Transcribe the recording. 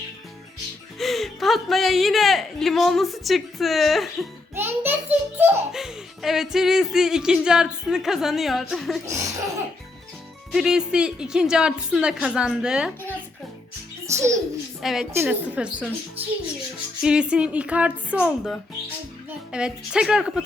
Fatma'ya yine limonlusu çıktı. Ben de sütü. Evet, Hulusi ikinci artısını kazanıyor. Hulusi ikinci artısını da kazandı. İki. Evet, yine sıfırsın. İki. Hulusi'nin ilk artısı oldu. Evet. Evet, tekrar kapat.